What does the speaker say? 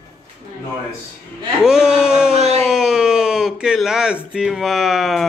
No es. ¡Oh! ¡Qué lástima!